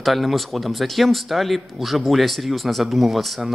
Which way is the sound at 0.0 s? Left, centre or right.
Centre.